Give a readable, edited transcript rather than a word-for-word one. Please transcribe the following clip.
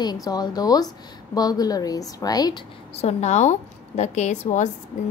All those burglaries, right? So now the case was